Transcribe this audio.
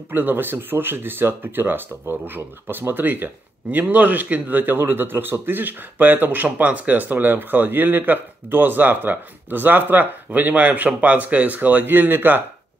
Куплено 860 путерастов вооруженных. Посмотрите, немножечко не дотянули до 300 тысяч, поэтому шампанское оставляем в холодильниках до завтра. Завтра вынимаем шампанское из холодильника.